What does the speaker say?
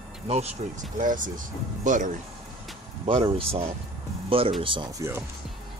No streaks. Glasses buttery. Buttery soft. Buttery soft, yo.